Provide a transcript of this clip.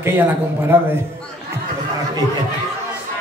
Aquella la comparaba.